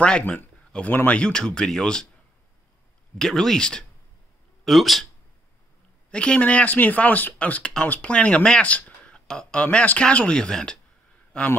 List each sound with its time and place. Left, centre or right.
0.7 s speech: left
3.2 s speech: centre
6.0 s speech: centre